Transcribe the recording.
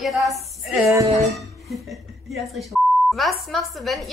Ihr das... Ja, ist richtig. Was machst du, wenn